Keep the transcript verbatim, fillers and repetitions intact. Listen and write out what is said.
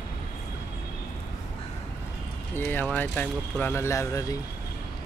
ये हमारे टाइम का पुराना लाइब्रेरी।